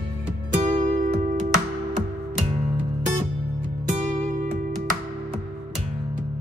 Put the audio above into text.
(no speech)